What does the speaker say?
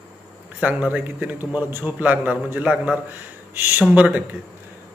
सांगणार आहे की त्यांनी तुम्हाला झोप लागणार म्हणजे लागणार 100%.